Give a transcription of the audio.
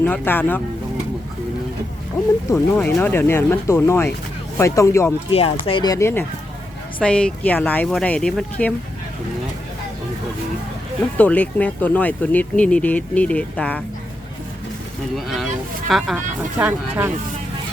เนาะตาเนาะ ต้องเมื่อคืนนึง โอ้มันตัวน้อยเนาะเดี๋ยวเนี้มันตัวน้อยข่อยต้องยอมเกียร์ใส่เดี๋ยวนี้เนี่ยใส่เกียร์หลายบ่ได้เด้มันเค็ม ตรงเนี้ยตรงพอดี มันตัวเล็กแม่ตัวน้อยตัวนิดนี่นี่เดนี่เดตา ไม่รู้อารู้ อ่ะช่างช่าง